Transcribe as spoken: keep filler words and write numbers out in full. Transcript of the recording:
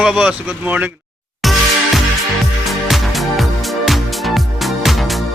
Mga boss, good morning.